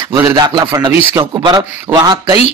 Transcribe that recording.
वज़ीर दाखिला फडणवीस के हुक्म पर वहां कई